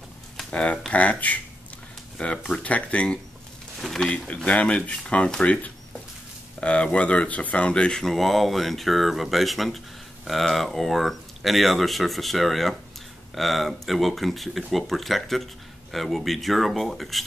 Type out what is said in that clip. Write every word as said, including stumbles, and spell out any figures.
Uh, patch uh, protecting the damaged concrete, uh, whether it's a foundation wall, the interior of a basement, uh, or any other surface area. Uh, it will it will protect it. It will be durable,